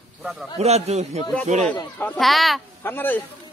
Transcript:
পুরা জোরে। হ্যাঁ।